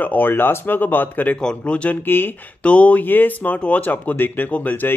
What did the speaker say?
और लास्ट में अगर बात करें कंक्लूजन की, तो ये स्मार्ट वॉच आपको देखने को मिल जाएगी।